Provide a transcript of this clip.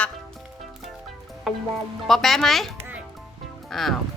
ปอแปะไหม อ้าว